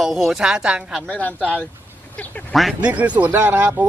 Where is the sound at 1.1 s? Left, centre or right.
Centre.